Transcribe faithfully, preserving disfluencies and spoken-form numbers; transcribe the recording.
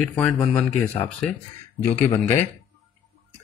Eight point one one के हिसाब से, जो कि बन गए।